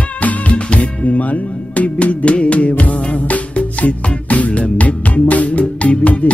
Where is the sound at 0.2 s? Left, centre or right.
Left.